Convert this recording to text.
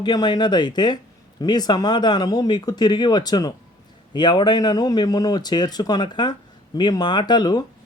యోగ్యమైనదైతే మీ సమాధానము మీకు తిరిగి వచ్చును. ఎవడైనను మిమ్మును చేర్చుకొనక మీ మాటలు.